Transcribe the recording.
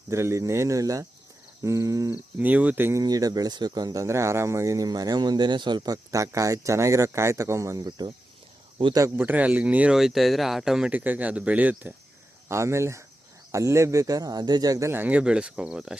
ಇದರಲ್ಲಿ ಇನ್ನೇನು ಇಲ್ಲ. ನೀವು ತೆಂಗಿನ ಗಿಡ ಬೆಳೆಸ್ಬೇಕು ಅಂತಂದರೆ ಆರಾಮಾಗಿ ನಿಮ್ಮ ಮನೆ ಮುಂದೆನೇ ಸ್ವಲ್ಪ ಕಾಯಿ, ಚೆನ್ನಾಗಿರೋ ಕಾಯಿ ತಗೊಂಬಂದ್ಬಿಟ್ಟು ಹೂತಾಕ್ಬಿಟ್ರೆ ಅಲ್ಲಿಗೆ ನೀರು ಹೋಯ್ತಾ ಇದ್ದರೆ ಆಟೋಮೆಟಿಕ್ಕಾಗಿ ಅದು ಬೆಳೆಯುತ್ತೆ. ಆಮೇಲೆ ಅಲ್ಲೇ ಬೇಕಾದ್ರೆ ಅದೇ ಜಾಗದಲ್ಲಿ ಹಂಗೆ ಬೆಳೆಸ್ಕೋಬೋದು ಅಷ್ಟೇ.